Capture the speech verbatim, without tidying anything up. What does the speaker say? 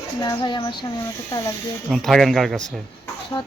না ভাই, আমার স্বামী আমাকে তালাক দিয়ে এখন থাকেন কার কাছে? সৎ।